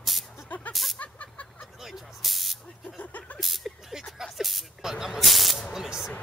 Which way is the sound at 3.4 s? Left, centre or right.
Centre.